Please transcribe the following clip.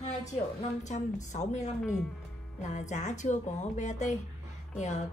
2.565.000 là giá chưa có VAT. Thì